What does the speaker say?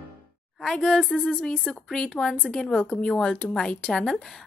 Hi girls, this is me Sukhpreet, once again welcome you all to my channel.